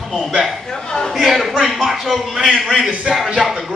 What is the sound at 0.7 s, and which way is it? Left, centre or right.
Speech, centre.